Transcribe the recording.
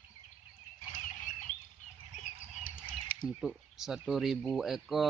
Untuk 1000 ekor.